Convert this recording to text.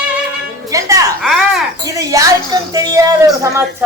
ஏண்டா, இது யாருக்கும் தெரியாத ஒரு சமாச்சாரம்.